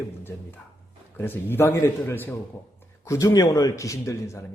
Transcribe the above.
문제입니다. 그래서 이방인의 뜰을 세우고 그 중에 오늘 귀신 들린 사람이.